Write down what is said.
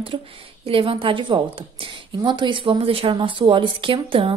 E levantar de volta. Enquanto isso, vamos deixar o nosso óleo esquentando.